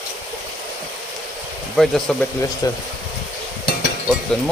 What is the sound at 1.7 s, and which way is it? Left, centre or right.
Speech, centre.